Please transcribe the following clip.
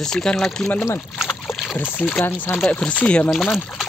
Bersihkan lagi teman-teman. Bersihkan sampai bersih ya teman-teman.